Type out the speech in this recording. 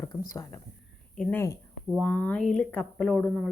എല്ലാവർക്കും സ്വാഗതം. ഇന്നേ വായിൽ കപ്പലോടും നമ്മൾ.